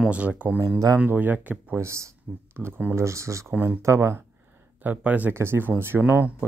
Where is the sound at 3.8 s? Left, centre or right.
Right.